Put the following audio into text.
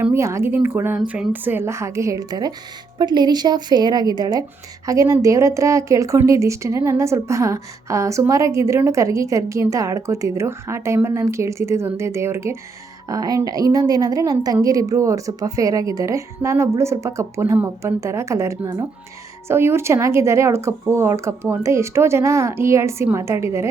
ಕಮ್ಮಿ ಆಗಿದ್ದೀನಿ ಕೂಡ, ನನ್ನ ಫ್ರೆಂಡ್ಸ್ ಎಲ್ಲ ಹಾಗೆ ಹೇಳ್ತಾರೆ. ಬಟ್ ಲಿರಿಷಾ ಫೇರ್ ಆಗಿದ್ದಾಳೆ. ಹಾಗೆ ನಾನು ದೇವ್ರ ಹತ್ರ ಕೇಳ್ಕೊಂಡಿದ್ದು ಇಷ್ಟೇ, ನನ್ನ ಸ್ವಲ್ಪ ಸುಮಾರಾಗಿದ್ರೂ ಕರ್ಗಿ ಕರ್ಗಿ ಅಂತ ಆಡ್ಕೋತಿದ್ರು. ಆ ಟೈಮಲ್ಲಿ ನಾನು ಕೇಳ್ತಿದ್ದಿದ್ದು ಒಂದೇ ದೇವ್ರಿಗೆ. ಆ್ಯಂಡ್ ಇನ್ನೊಂದೇನೆಂದರೆ, ನನ್ನ ತಂಗೀರಿಬ್ಬರು ಅವ್ರು ಸ್ವಲ್ಪ ಫೇರಾಗಿದ್ದಾರೆ, ನಾನೊಬ್ಬಳು ಸ್ವಲ್ಪ ಕಪ್ಪು, ನಮ್ಮ ಅಪ್ಪನ ಥರ ಕಲರ್ ನಾನು. ಸೊ ಇವ್ರು ಚೆನ್ನಾಗಿದ್ದಾರೆ, ಅವಳು ಕಪ್ಪು ಅವಳು ಕಪ್ಪು ಅಂತ ಎಷ್ಟೋ ಜನ ಹೀಯಾಳಿಸಿ ಮಾತಾಡಿದ್ದಾರೆ.